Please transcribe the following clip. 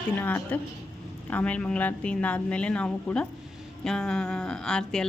ಆತು. ಆಮೇಲೆ ಮಂಗಳಾರತಿಯಿಂದ ಆದಮೇಲೆ ನಾವು ಕೂಡ ಆರತಿ ಎಲ್ಲ.